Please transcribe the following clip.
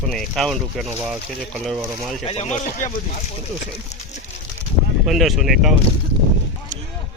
51 રૂપિયાનો ભાવ છે. જે કલરવાળો માલ છે, 1551.